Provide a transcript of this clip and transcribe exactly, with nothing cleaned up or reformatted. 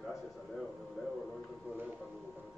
Gracias a Leo, Leo, Leo encontró Leo cuando, cuando.